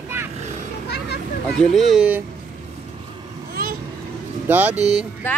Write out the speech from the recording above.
Adili. Daddy.